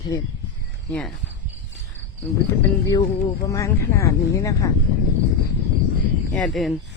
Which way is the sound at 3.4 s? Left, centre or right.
Left.